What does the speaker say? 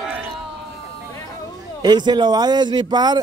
Y se lo va a destripar.